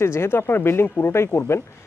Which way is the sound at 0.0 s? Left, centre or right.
Left.